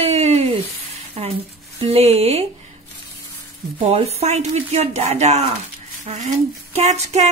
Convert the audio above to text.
And play ball fight with your dada and catch.